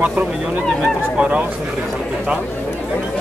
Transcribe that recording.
4 millones de metros cuadrados en recarpetado.